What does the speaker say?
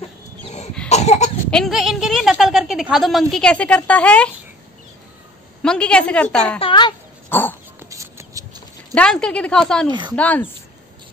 इनको इनके लिए नकल करके दिखा दो, मंकी कैसे करता है, मंकी कैसे करता है। डांस करके दिखाओ सानू, डांस।